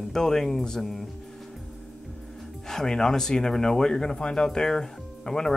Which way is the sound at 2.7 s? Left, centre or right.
Centre.